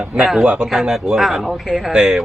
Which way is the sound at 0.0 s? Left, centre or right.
Centre.